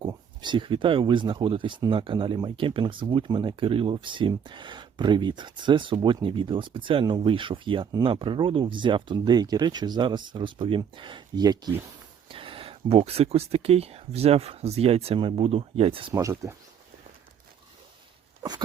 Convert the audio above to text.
Всіх вітаю, ви знаходитесь на каналі MyCamping. Звуть мене Кирило, всім привіт. Це суботнє відео. Спеціально вийшов я на природу, взяв тут деякі речі, зараз розповім які. Боксик ось такий взяв з яйцями, буду яйця смажити. В